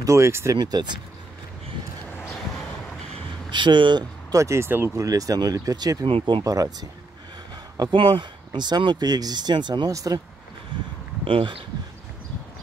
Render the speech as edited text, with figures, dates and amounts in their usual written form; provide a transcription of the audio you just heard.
Două extremități. Și toate astea, lucrurile astea, noi le percepem în comparație. Acum, înseamnă că existența noastră